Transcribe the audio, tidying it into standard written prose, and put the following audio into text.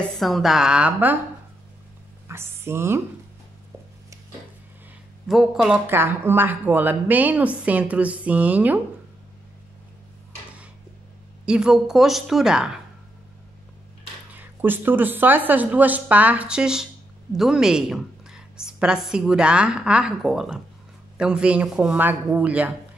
Direção da aba, assim. Vou colocar uma argola bem no centrozinho e vou costurar. Costuro só essas duas partes do meio, para segurar a argola. Então, venho com uma agulha.